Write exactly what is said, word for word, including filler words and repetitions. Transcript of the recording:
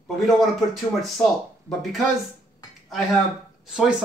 But we don't want to put too much salt. But because I have soy sauce,